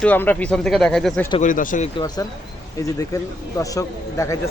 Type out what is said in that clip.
একটু আমরা পিছন থেকে দেখাইতে চেষ্টা করি দর্শক, দেখতে পাচ্ছেন এই যে দেখেন দর্শক, দেখাইতে।